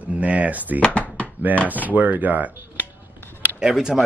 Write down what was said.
Nasty. Man, I swear to God. Every time I